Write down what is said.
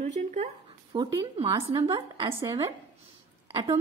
का 14 mass number और 7 atomic.